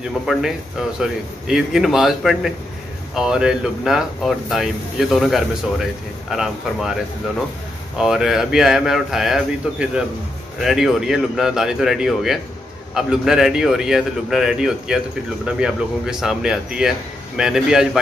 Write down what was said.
जुम्मा पढ़ने, सॉरी ईद की नमाज़ पढ़ने, और लुबना और दाइम ये दोनों घर में सो रहे थे, आराम फरमा रहे थे दोनों। और अभी आया, मैं उठाया अभी, तो फिर रेडी हो रही है लुबना, दानी तो रेडी हो गया। अब लुबना रेडी हो रही है, तो लुबना रेडी होती है तो फिर लुबना भी आप लोगों के सामने आती है। मैंने भी आज।